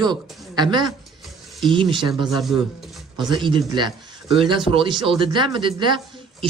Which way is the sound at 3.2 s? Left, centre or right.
Centre.